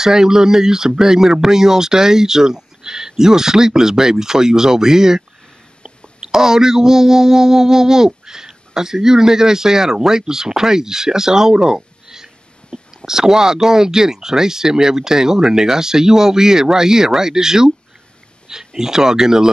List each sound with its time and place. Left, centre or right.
0.0 s speech: centre